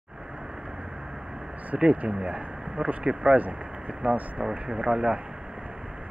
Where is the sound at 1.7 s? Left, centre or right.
Right.